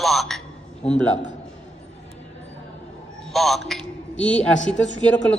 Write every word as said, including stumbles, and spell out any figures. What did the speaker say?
Block. Unblock. Lock. Y así te sugiero que lo